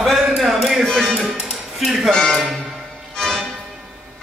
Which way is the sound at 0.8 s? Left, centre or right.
Centre.